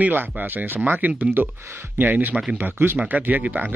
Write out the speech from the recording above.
Inilah bahasanya, semakin bentuknya ini semakin bagus, maka dia kita anggap.